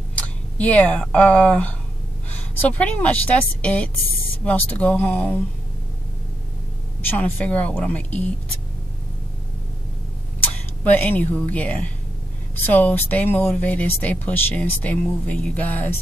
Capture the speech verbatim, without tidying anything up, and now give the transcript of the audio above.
Yeah, uh, so pretty much that's it. About to go home. I'm trying to figure out what I'm gonna eat. But anywho, yeah. So stay motivated, stay pushing, stay moving, you guys.